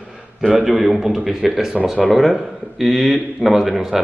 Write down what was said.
De verdad, yo llegué a un punto que dije, esto no se va a lograr y nada más venimos a